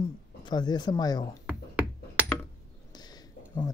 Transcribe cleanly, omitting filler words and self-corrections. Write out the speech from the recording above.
Fazer essa maior. Pronto.